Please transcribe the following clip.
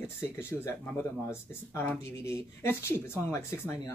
Get to see it because she was at my mother-in-law's. It's out on DVD, and it's cheap. It's only like $6.99.